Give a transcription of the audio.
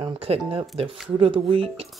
I'm cutting up the fruit of the week.